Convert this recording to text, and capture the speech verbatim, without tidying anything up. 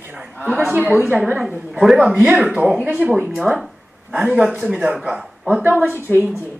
けない。 이것이 보이지 않으면 안 됩니다. これが見えると 이것이 보이면 何が罪であるか。 어떤 것이 죄인지.